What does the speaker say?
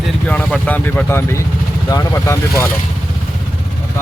ഇരിക്കുകയാണ് പട്ടാമ്പി. ഇതാണ് പട്ടാമ്പി പാലം.